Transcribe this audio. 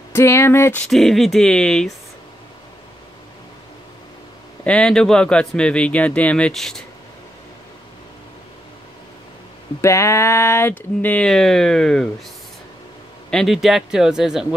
Damaged DVDs. And the Rugrats movie got damaged. Bad news. And the DeckTales isn't